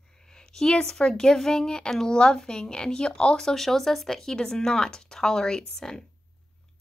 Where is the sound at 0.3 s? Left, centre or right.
Centre.